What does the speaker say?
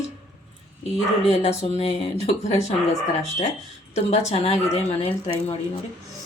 ಈರುಳ್ಳಿ ಎಲ್ಲ ಸುಮ್ಮನೆ ಡೆಕೋರೇಷನ್ಗೋಸ್ಕರ ಅಷ್ಟೇ. ತುಂಬ ಚೆನ್ನಾಗಿದೆ, ಮನೇಲಿ ಟ್ರೈ ಮಾಡಿ ನೋಡಿ.